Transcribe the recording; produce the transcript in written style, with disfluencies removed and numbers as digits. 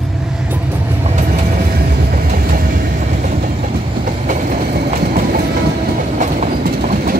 (no speech)